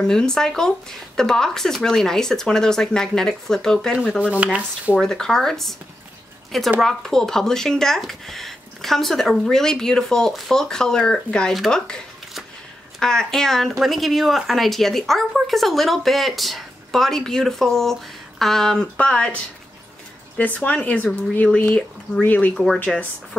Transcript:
Moon cycle. The box is really nice. It's one of those like magnetic flip open with a little nest for the cards. It's a Rockpool Publishing deck. It comes with a really beautiful full color guidebook. And let me give you an idea. The artwork is a little bit body beautiful, but this one is really, really gorgeous.